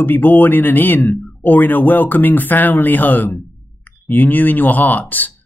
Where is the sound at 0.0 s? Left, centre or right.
Left.